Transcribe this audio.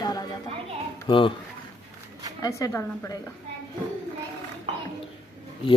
डाला जाता है। हाँ, ऐसे डालना पड़ेगा।